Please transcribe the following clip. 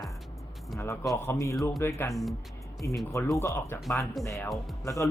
แล้วก็เขามีลูกด้วยกันอีกหนึ่งคนลูกก็ออกจากบ้านไปแล้ว แล้วก็